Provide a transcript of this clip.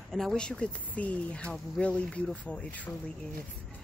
And I wish you could see how really beautiful it truly is.